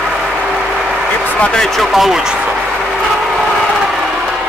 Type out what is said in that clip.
И посмотреть, что получится.